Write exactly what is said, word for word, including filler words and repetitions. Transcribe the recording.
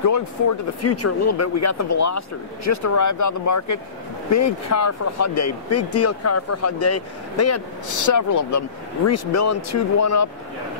Going forward to the future a little bit, we got the Veloster, just arrived on the market. Big car for Hyundai, big deal car for Hyundai. They had several of them. Rhys Millen tuned one up.